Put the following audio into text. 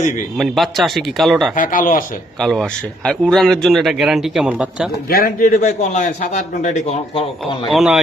দিবে। মানে বাচ্চা আসে কি কালোটা? হ্যাঁ, কালো আসে। কালো আসে। আর উড়ানের জন্য এটা গ্যারান্টি কেমন বাচ্চা? গ্যারান্টি এটা ভাই কোন লাগে 7-8 ঘন্টা এটি কোন লাগে। অনায়াসে।